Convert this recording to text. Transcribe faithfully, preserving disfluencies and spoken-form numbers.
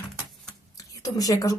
І тому що я кажу.